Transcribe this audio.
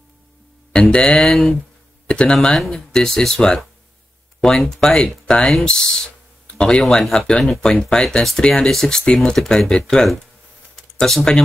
And then, ito naman, this is what? 0.5 times, okay, yung 1 half yun, yung 0.5 times 360 multiplied by 12. Tapos yung kanyang